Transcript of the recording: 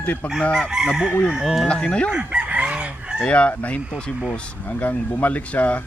Pag nabuo yun, malaki na yun. Kaya nahinto si boss hanggang bumalik siya.